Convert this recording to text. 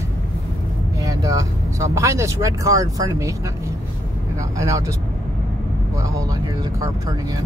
And so I'm behind this red car in front of me. And I'll just, well, hold on here, there's a car turning in.